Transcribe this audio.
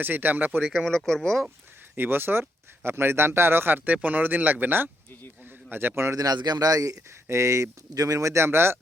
এটা আমরা পরীক্ষামূলক করব এই বছর। আপনার এই ধানটা আরও কাটতে 15 দিন লাগবে না? জি, 15 দিন। আচ্ছা, 15 দিন। আজকে আমরা এই জমির মধ্যে আমরা